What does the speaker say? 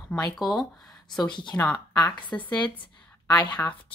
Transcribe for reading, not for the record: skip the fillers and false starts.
Michael, so he cannot access it. I have